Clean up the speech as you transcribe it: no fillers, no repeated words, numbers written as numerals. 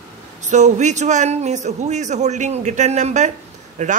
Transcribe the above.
So which one means who is holding greater number?